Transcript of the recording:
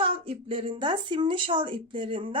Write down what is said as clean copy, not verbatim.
Şal iplerinden, simli şal iplerinden.